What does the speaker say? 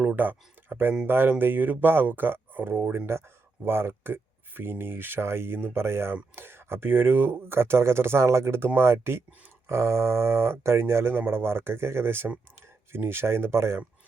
കേട്ടോ. അപ്പോൾ എന്തായാലും ഈ ഒരു ഭാഗമൊക്കെ റോഡിന്റെ വർക്ക് ഫിനിഷായി എന്ന് പറയാം. അപ്പോൾ ഈ ഒരു കച്ചറ കച്ചറ സാധനങ്ങളൊക്കെ എടുത്ത് മാറ്റി കഴിഞ്ഞാൽ നമ്മുടെ വർക്കൊക്കെ ഏകദേശം ഫിനിഷായി എന്ന് പറയാം.